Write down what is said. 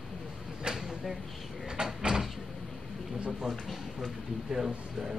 Sure. So for the details,